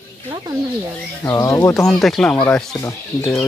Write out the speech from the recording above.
ও তখন দেখলাম ওরা আসছিল। দিয়ে।